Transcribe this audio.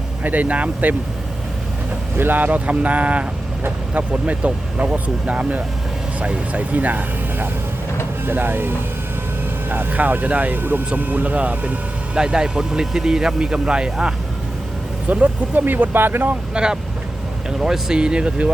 ให้ได้น้ำเต็ม เวลาเราทำนา ถ้าฝนไม่ตกเราก็สูบน้ำเนี่ยใส่ที่นานะครับ จะได้ ข้าวจะได้อุดมสมบูรณ์แล้วก็เป็นได้ผลผลิตที่ดีนะครับมีกำไรอ่ะ ส่วนรถขุดก็มีบทบาทพี่น้องนะครับ อย่าง104นี่ก็ถือว่า